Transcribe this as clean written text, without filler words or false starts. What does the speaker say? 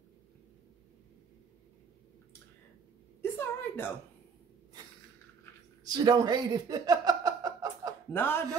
It's all right though. She don't hate it. No, I don't.